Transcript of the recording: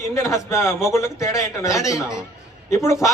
Indian husband మొగుళ్ళకి తేడా ఏంటని అడుగుతున్నావు. ఇప్పుడు.